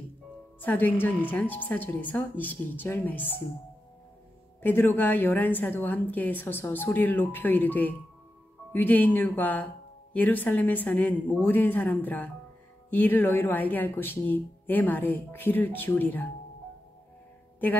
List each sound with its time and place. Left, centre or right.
0.6 s speech: left
4.6 s speech: left